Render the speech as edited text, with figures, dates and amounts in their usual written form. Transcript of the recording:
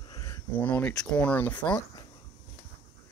One on each corner in the front.